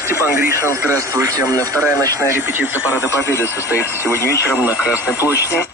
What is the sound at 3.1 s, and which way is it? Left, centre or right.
Speech, left.